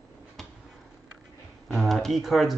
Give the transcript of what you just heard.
E-cards